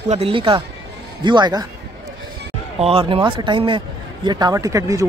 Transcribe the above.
पूरा दिल्ली का व्यू आएगा। और नमाज के टाइम में ये टावर टिकट भी जो।